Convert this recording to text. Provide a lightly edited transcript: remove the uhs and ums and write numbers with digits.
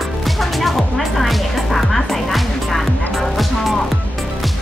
ถ้ามีหน้าอกหน้าใจเนี่ยก็สามารถใส่ได้เหมือนกันนะคะแล้วก็ชอบ